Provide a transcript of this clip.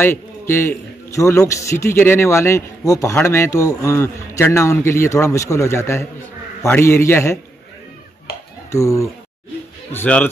कि जो लोग सिटी के रहने वाले हैं वो पहाड़ में तो चढ़ना उनके लिए थोड़ा मुश्किल हो जाता है, पहाड़ी एरिया है। तो ज़ियारत।